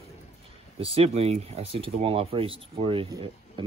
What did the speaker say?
The sibling I sent to the One Loft Race for an